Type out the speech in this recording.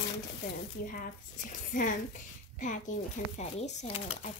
And boom, you have some packing confetti. So I